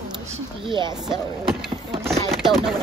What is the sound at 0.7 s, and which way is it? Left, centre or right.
Speech, centre.